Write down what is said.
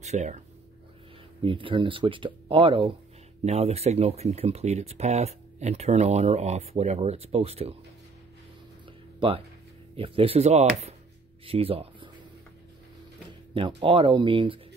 There. When you turn the switch to auto, now the signal can complete its path and turn on or off whatever it's supposed to. But if this is off, she's off. Now auto means